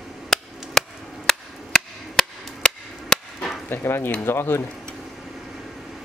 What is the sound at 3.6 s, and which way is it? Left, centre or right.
Speech, left.